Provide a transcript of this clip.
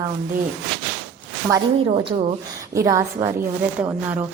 ఉంది. మరియు ఈరోజు ఈ రాశి వారు ఎవరైతే ఉన్నారో.